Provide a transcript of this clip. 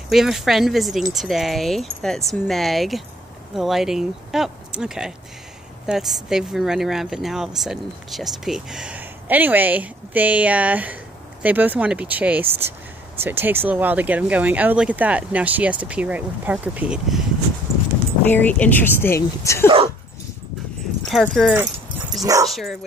We have a friend visiting today. That's Meg. The lighting. Oh, okay. They've been running around, but now all of a sudden she has to pee. Anyway, they both want to be chased, so it takes a little while to get them going. Oh, look at that. Now she has to pee right where Parker peed. Very interesting. Parker is not sure.